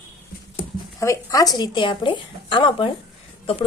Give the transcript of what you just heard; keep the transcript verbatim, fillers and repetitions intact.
હવે આ જ રીતે આપણે આમાં પણ કપડું.